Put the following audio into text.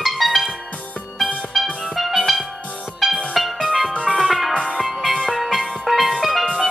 (no speech)